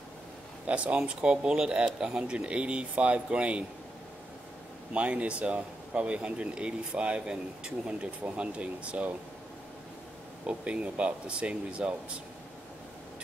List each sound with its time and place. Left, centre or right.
0.7 s speech: right
4.9 s speech: right
10.4 s speech: right